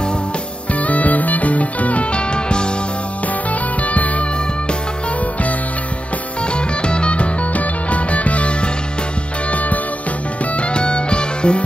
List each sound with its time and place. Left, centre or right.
0.7 s music: left
3.8 s music: left
6.4 s music: left